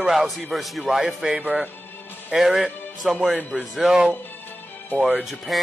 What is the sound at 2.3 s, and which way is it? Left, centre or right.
Speech, centre.